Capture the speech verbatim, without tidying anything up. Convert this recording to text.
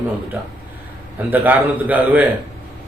வந்துட்டான். அந்த காரணத்துக்காகவே.